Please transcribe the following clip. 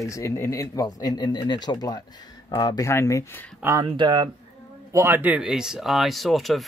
In the top light behind me, and what I do is I sort of